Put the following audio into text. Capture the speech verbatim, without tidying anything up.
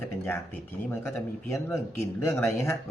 จะเป็นยางติดทีนี้มันก็จะมีเพี้ยนเรื่องกลิ่นเรื่องอะไรอย่างเงี้ยฮะ